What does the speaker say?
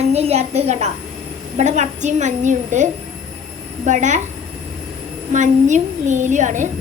മഞ്ഞില്ലാത്തത് കണ്ടോ, ഇവിടെ പച്ചയും മഞ്ഞയുണ്ട്, ഇവിടെ മഞ്ഞും നീലയുമാണ്.